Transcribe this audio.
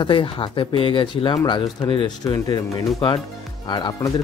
সাথে হাতে পেয়ে গেছিলাম রাজস্থানী রেস্টুরেন্টের মেনু কার্ড। আর আপনাদের